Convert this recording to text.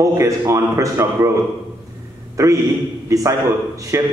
Focus on personal growth. Three, discipleship.